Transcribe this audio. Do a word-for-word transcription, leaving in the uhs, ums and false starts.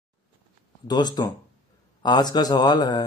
दोस्तों, आज का सवाल है।